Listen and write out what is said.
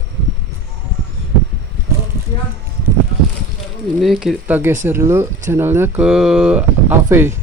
Ini kita geser dulu channelnya ke AV.